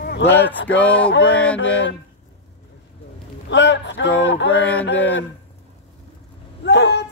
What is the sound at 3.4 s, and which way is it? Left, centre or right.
A man's voice, left.